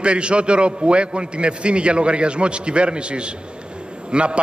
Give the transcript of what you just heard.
Περισσότερο που έχουν την ευθύνη για λογαριασμό της κυβέρνησης να